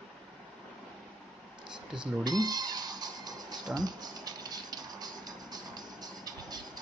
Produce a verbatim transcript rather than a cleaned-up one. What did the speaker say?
It is loading. It's done.